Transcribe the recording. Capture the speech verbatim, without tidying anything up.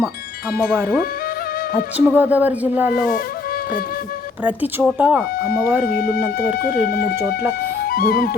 అమ్మవారు పశ్చిమ గోదావరి జిల్లాలో ప్రతి ప్రతి చోట అమ్మవారు వీలున్నంత వరకు రెండు మూడు చోట్ల గుడి ఉంటుంది.